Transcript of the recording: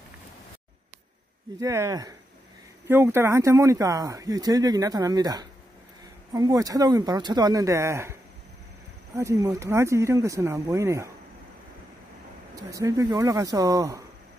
이제 계곡 따라 한참 오니까 이 절벽이 나타납니다. 왕구가 찾아오긴 바로 찾아왔는데 아직 뭐 도라지 이런 것은 안 보이네요. 자, 절벽에 올라가서.